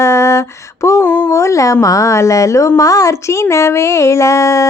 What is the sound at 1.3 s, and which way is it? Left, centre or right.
A woman's voice, left.